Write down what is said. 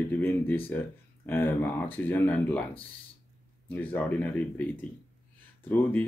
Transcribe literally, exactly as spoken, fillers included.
Between this uh, uh, oxygen and lungs. This is ordinary breathing. Through the